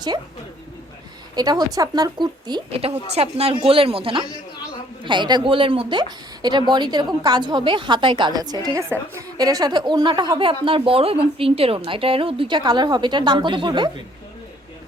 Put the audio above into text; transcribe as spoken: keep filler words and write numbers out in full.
এটা হচ্ছে আপনার কুর্তি, এটা হচ্ছে আপনার গোলের মধ্যে না? হ্যাঁ, এটা গোলের মধ্যে। এটা বডিতে এরকম কাজ হবে, হাতায় কাজ আছে, ঠিক আছে। এটার সাথে ওড়নাটা হবে আপনার বড় এবং প্রিন্টের ওড়না। এটা এরও দুইটা কালার হবে। এটার দাম কত পড়বে?